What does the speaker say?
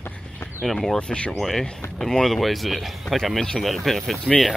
in a more efficient way. And one of the ways that, like I mentioned, that it benefits me, it